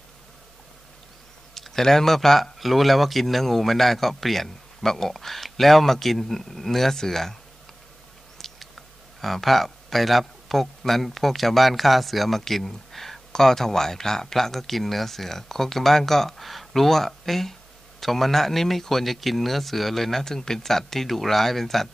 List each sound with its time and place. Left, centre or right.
1.5 s speech: centre
8.4 s speech: centre